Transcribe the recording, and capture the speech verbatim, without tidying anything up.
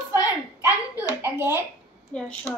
Fun. Can you do it again? Yeah, sure.